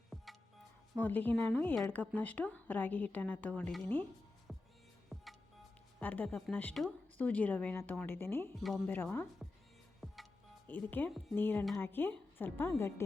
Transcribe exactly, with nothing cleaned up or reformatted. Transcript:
ಮೊದಲಿಗೆ ನಾನು ಎರಡು ಕಪ್ನಷ್ಟು ರಾಗಿ ಹಿಟ್ಟನ್ನು ತೊಗೊಂಡಿದ್ದೀನಿ. ಅರ್ಧ ಕಪ್ನಷ್ಟು ಸೂಜಿ ರವೆನ ತೊಗೊಂಡಿದ್ದೀನಿ, ಬಾಂಬೆ ರವೆ. ಇದಕ್ಕೆ ನೀರನ್ನು ಹಾಕಿ ಸ್ವಲ್ಪ ಗಟ್ಟಿ.